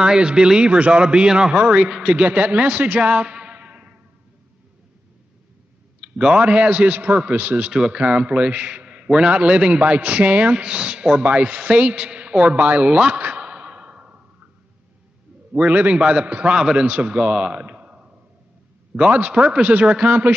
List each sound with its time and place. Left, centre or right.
0.0 s a man's voice: right
1.6 s a man's voice: right
1.9 s a man's voice: right
2.2 s a man's voice: right
3.4 s music: right
5.9 s a man's voice: right
7.7 s a man's voice: right
9.3 s a man's voice: right
13.2 s a sound: right
15.5 s a man's voice: right